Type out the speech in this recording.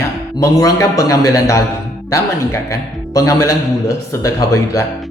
Mengurangkan pengambilan daging dan meningkatkan pengambilan gula serta karbohidrat.